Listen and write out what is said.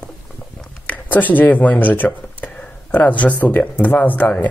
Co się dzieje w moim życiu? Raz, że studia. Dwa, zdalnie.